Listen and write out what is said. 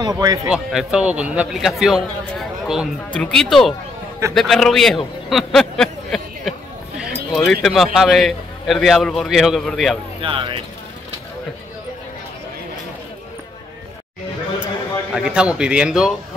Oh, esto con una aplicación con truquito de perro viejo. Como dice, más sabe el diablo por viejo que por diablo. Ya ves. Aquí estamos pidiendo.